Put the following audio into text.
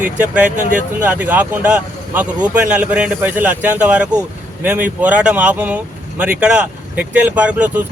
ఇచ్చే ప్రయత్నం చేస్తుంది. అది కాకుండా మాకు రూపాయి 42 పైసలు వచ్చేంత వరకు మేము ఈ పోరాటం ఆపము. మరి ఇక్కడ టెక్స్టైల్ పార్కులో.